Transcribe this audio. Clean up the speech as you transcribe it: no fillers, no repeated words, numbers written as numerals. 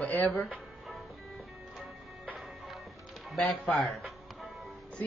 Forever. Backfire.